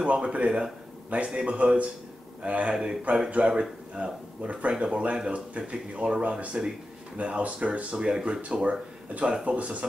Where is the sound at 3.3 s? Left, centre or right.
Centre.